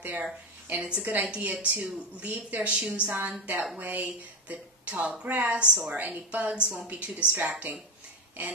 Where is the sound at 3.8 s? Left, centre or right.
Right.